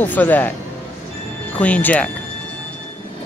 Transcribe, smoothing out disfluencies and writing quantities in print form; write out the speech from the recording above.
For that. Queen Jack.